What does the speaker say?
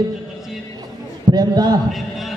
Premda.